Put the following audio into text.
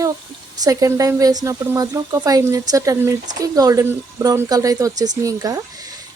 Second time వేసినప్పుడు మాత్రం ఒక 5 మినిట్స్ 10 మినిట్స్కి golden brown colour అయితే వచ్చేసినాయి ఇంకా.